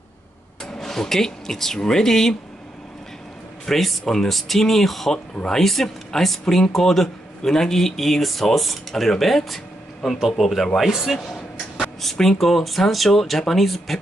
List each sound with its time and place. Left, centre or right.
0.7 s speech: centre
3.6 s speech: centre
5.3 s speech: centre
5.6 s speech: centre
11.8 s speech: centre